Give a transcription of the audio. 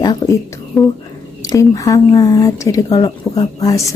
Aku itu tim hangat, jadi kalau buka puasa.